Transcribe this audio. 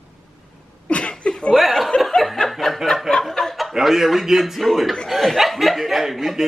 Well. Oh yeah, we get to it. We get.